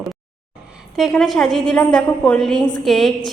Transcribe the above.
তো এখানে সাজিয়ে দিলাম দেখো cold drinks, cake.